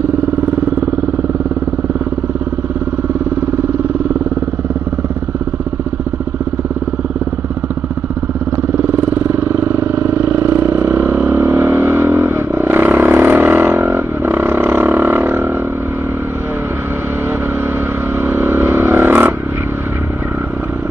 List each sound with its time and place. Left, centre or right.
9.3 s vehicle: right
18.2 s vehicle: right